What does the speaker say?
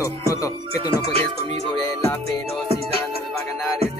Noto que tú no puedes conmigo, la ferocidad no me va a ganar este.